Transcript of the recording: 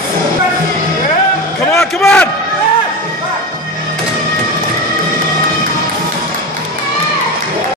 Come on, come on!